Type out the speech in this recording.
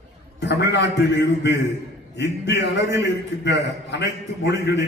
தமிழ்நாட்டில் இருந்து இந்திய அளவில் இருக்கின்ற அனைத்து மொழிகளில்.